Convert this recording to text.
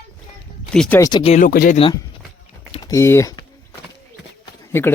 30-40% लोक जे आहेत ना, ते इकडं.